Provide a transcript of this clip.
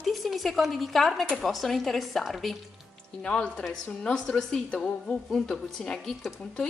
Tantissimi secondi di carne che possono interessarvi. Inoltre sul nostro sito www.cucinageek.it